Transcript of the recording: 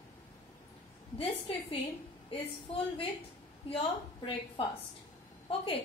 This tiffin is full with your breakfast. Okay.